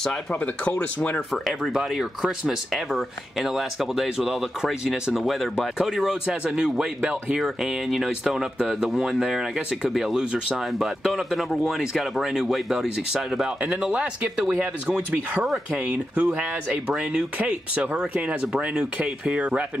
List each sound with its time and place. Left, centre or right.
0.3 s speech: centre
1.6 s speech: centre